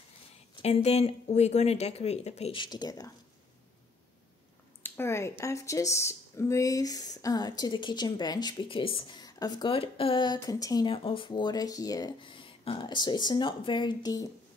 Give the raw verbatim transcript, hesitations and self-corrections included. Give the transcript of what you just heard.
And then we're going to decorate the page together. Alright, I've just moved uh, to the kitchen bench because I've got a container of water here. Uh, so it's not very deep.